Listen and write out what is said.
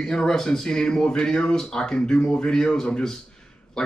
Interested in seeing any more videos, I can do more videos. I'm just, like